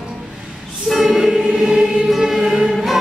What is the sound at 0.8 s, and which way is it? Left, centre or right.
Choir, centre.